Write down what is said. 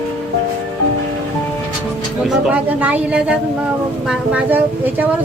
मग माझं नाही इलाज, माझं याच्यावर.